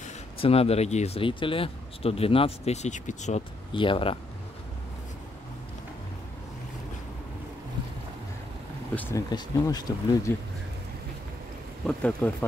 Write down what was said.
Цена, дорогие зрители, 112 500 евро. Быстренько сниму, чтобы люди... Вот такой.